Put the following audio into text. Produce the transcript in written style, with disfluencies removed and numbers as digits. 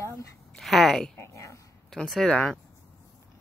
Hey. Right now. Don't say that.